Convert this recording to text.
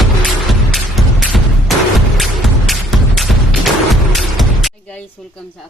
Hi guys, welcome sa